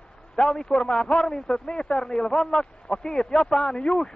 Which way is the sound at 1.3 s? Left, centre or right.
Centre.